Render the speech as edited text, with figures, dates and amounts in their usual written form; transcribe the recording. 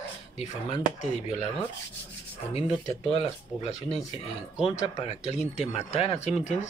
Difamándote de violador, poniéndote a toda la población en contra para que alguien te matara, ¿sí me entiendes?